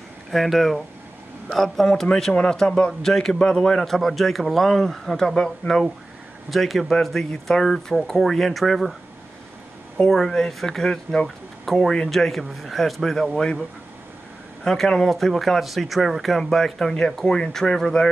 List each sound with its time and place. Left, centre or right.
0.3 s speech: centre
2.5 s speech: centre
10.0 s speech: centre
14.6 s speech: centre